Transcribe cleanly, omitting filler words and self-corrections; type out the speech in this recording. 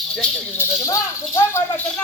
எங்க இருக்குது மெட்ராஸ்? ஏம்மா, போய் போய்.